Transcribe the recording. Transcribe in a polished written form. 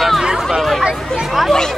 By like.